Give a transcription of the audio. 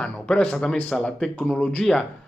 Però è stata messa la tecnologia.